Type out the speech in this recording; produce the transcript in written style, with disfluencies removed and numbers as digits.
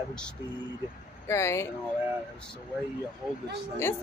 Average speed. Right. And all that. It's the way you hold this thing. It's